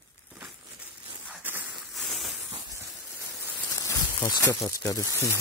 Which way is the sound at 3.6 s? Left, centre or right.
Left.